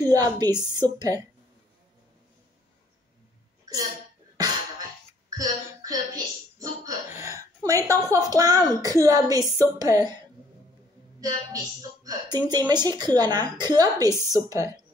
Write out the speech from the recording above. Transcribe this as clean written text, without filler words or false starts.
Kürbissuppe Kürbissuppe ไม่ต้องควบกล้ำ Kürbissuppe Kürbissuppe จริงๆไม่ใช่เครือนะ Kürbissuppe.